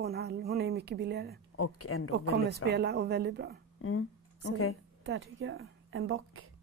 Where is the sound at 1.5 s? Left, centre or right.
Left.